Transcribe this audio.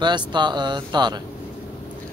Без тари.